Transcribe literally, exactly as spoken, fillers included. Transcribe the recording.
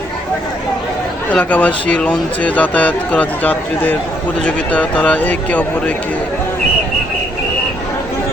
এলাকাবাসী লঞ্চে যাতায়াত করা যে যাত্রীদের প্রতিযোগিতা, তারা একে অপরকে।